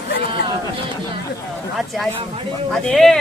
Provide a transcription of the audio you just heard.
ஆச்சு ஆச்சு. அதே.